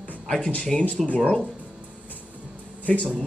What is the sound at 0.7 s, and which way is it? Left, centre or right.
Speech, left.